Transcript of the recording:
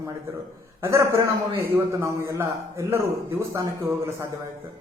ಮಾಡಿದ್ದರು. ಅದರ ಪರಿಣಾಮವೇ ಇವತ್ತು ನಾವು ಎಲ್ಲರೂ ದೇವಸ್ಥಾನಕ್ಕೆ ಹೋಗಲು ಸಾಧ್ಯವಾಯಿತು.